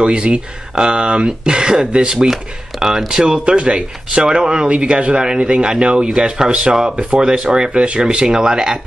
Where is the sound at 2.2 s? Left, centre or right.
Centre.